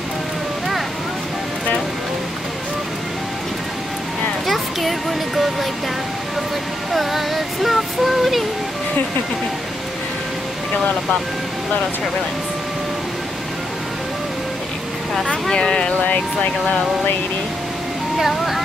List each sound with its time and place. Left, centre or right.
4.5 s music: centre
6.9 s speech: centre
15.5 s speech: left